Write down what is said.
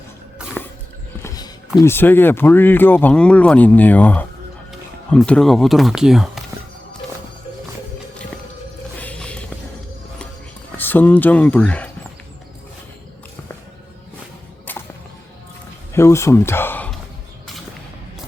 여기 세계 불교 박물관이 있네요. 한번 들어가 보도록 할게요. 선정불 해우소입니다.